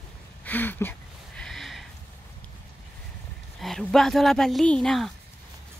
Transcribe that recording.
Hai rubato la pallina!